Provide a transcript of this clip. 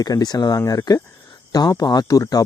கண்டிஷனில் தாங்க இருக்குது. Top Attur top.